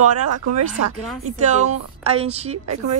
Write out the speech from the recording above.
Bora lá conversar. Ai, graças a Deus. Então, a gente vai conversar.